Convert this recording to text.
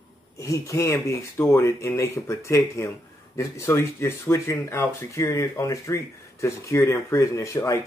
He can be extorted and they can protect him. So he's just switching out security on the street to security in prison and shit like